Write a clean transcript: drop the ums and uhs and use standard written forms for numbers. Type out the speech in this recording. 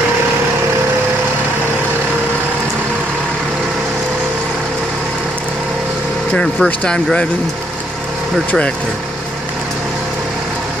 Karen, first time driving her tractor.